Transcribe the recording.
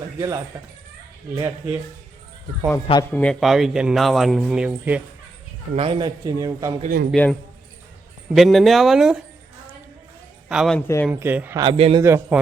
ગયેલા હતા, લેટ છે. ફોન થાકી મેં આવી જાય, નાવાનું ને એવું છે. નાઈ નાખીને એવું કામ કરીને બેનને નહીં આવવાનું, આવવાનું છે એમ કે આ બેન જો ફોન.